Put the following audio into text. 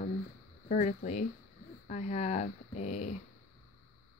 Vertically, I have a